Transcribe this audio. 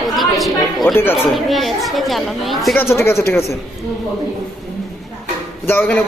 প্রদীপ ছিল, ও, ঠিক আছে। নিভে গেছে, জ্বালানোই। ঠিক আছে, ঠিক আছে, ঠিক আছে, যাও এখানে।